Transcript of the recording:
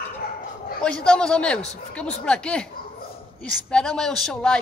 Pois então, meus amigos, ficamos por aqui. Esperamos aí o seu like.